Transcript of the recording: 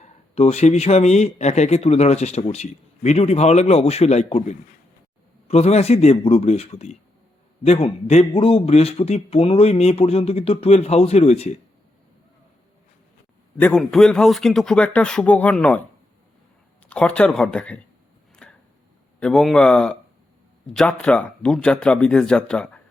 তো সে বিষয়ে আমি একে একে তুলে ধরার চেষ্টা করছি। ভিডিওটি ভালো লাগলে অবশ্যই লাইক করবেন। প্রথমে আসি দেবগুরু বৃহস্পতি। দেখুন, দেবগুরু বৃহস্পতি 15ই মে পর্যন্ত কিন্তু 12 হাউসে রয়েছে। দেখুন, 12 হাউস কিন্তু খুব একটা শুভ ঘর নয়, খরচার ঘর দেখায় এবং যাত্রা, দূরযাত্রা, বিদেশ যাত্রা।